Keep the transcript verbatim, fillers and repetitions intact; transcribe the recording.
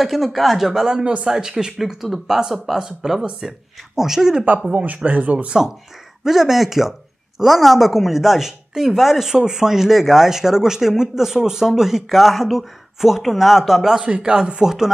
Aqui no card, ó, vai lá no meu site que eu explico tudo passo a passo para você. Bom, chega de papo, vamos para a resolução. Veja bem aqui, ó. Lá na aba comunidade tem várias soluções legais, cara. Eu gostei muito da solução do Ricardo Fortunato. Um abraço, Ricardo Fortunato.